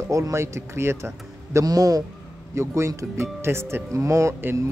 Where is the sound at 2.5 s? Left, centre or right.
Right.